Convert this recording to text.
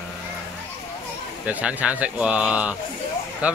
就橙橙色喎。